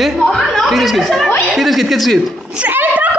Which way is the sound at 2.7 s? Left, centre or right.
Right.